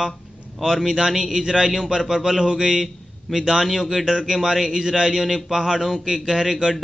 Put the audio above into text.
और मिद्यानी इस्राएलियों पर प्रबल हो गए। मिद्यानियों के डर के मारे इस्राएलियों ने पहाड़ों के गहरे गड्ढों।